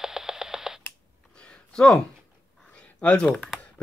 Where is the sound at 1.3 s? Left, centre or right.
Centre.